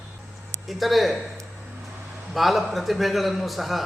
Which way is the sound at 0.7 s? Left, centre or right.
Centre.